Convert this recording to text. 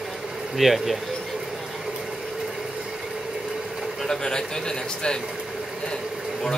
জি, জি। আপনারা বেড়াইতে হইলে নেক্সট টাইম, হ্যাঁ, বড়।